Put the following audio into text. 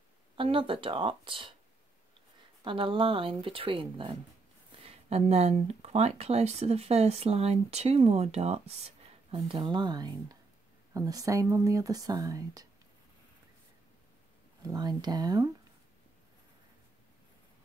Another dot and a line between them. And then quite close to the first line, two more dots and a line. And the same on the other side. A line down.